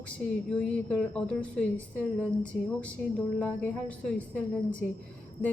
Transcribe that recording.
혹시 유익을 얻을 수 있을는지, 혹시 놀라게 할 수 있을는지.